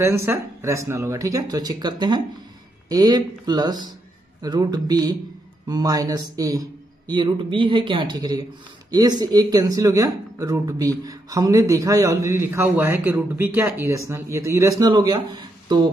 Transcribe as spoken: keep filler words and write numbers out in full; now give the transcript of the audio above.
है, रैशनल होगा, ठीक है। तो चेक करते हैं, a plus root b minus a, ये रूट बी है क्या, ठीक है, ठीक है, ए से ए कैंसिल हो गया, रूट बी। हमने देखा ये ऑलरेडी लिखा हुआ है कि रूट बी क्या है, इरेशनल, ये तो इरेशनल हो गया। तो।